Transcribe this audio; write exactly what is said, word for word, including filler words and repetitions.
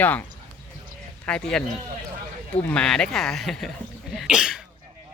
ย่อง ทายพี่อัน ปุ่มหมาได้อค่ะ